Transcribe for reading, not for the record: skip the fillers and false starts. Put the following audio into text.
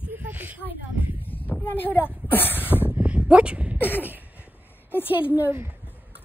See if I can find him. And then he'll What? His head no.